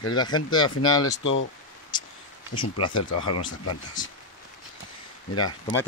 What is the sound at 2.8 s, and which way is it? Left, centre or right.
Speech, centre.